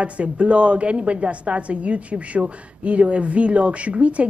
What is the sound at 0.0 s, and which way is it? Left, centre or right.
A woman's voice, right.